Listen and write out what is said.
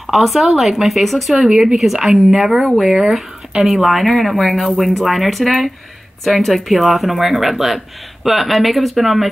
Also, like, my face looks really weird because I never wear any liner, and I'm wearing a winged liner today. It's starting to like peel off and I'm wearing a red lip. But my makeup has been on my